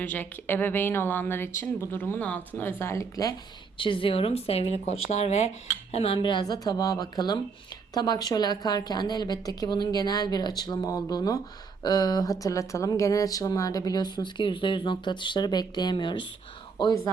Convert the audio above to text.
Ebeveyn olanlar için bu durumun altını özellikle çiziyorum sevgili koçlar ve hemen biraz da tabağa bakalım. Tabak şöyle akarken de elbette ki bunun genel bir açılım olduğunu hatırlatalım. Genel açılımlarda biliyorsunuz ki %100 nokta atışları bekleyemiyoruz. O yüzden